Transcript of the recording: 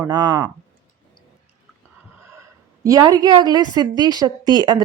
ಯಾರಿಗೇ ಆಗಲಿ ಸಿದ್ಧಿ ಶಕ್ತಿ ಅಂದರೆ.